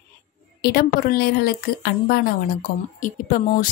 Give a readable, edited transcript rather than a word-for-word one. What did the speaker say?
இடம் பொருள் நேயர்களுக்கு அன்பான வணக்கம். இப்போ.